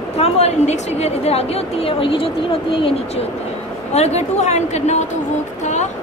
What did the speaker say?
Thumb और index finger इधर आगे होती है और ये जो तीन होती है ये नीचे होती है। और अगर टू हैंड करना हो तो वो था।